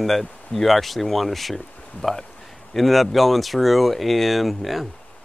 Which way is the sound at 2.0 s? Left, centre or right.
Left.